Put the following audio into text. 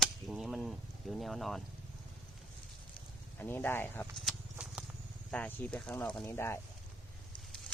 อย่างนี้มันอยู่แนวนอน อันนี้ได้ครับ ตาชี้ไปข้างนอกอันนี้ได้